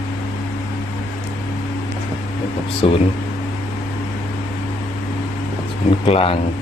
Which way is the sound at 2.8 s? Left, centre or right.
Left.